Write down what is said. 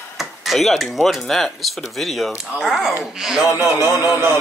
Oh, you got to do more than that. This for the video. Oh. No.